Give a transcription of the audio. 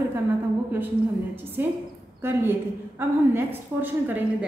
करना था वो क्वेश्चन भी हमने अच्छे से कर लिए थे। अब हम नेक्स्ट पोर्शन करेंगे।